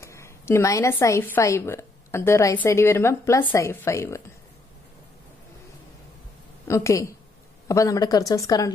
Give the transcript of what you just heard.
ഇനി minus I5, അത് right സൈഡിൽ വരുമ്പോൾ plus I5. Okay, അപ്പോൾ നമ്മുടെ കിർച്ചോഫ്സ് കറണ്ട്.